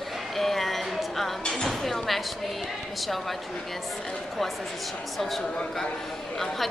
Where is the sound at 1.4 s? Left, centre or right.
Centre.